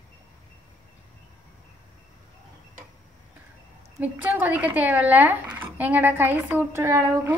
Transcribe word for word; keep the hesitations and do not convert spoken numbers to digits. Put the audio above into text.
மிச்சம் கொதிக்க தேவையில்ல, எங்களோட கை சூட்டுற அளவுக்கு.